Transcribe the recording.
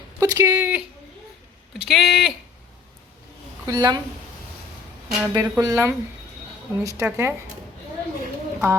পুচকি পুচকি খুললাম, বের করলাম জিনিসটাকে।